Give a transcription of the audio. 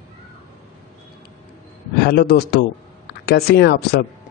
Hello दोस्तों, कैसे हैं आप सब।